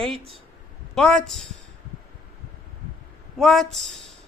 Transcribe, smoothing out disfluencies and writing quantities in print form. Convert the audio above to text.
What? What?